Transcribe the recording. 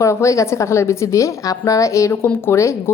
করা হয়ে গেছে কাঁঠালের বিচি দিয়ে। আপনারা এরকম করে।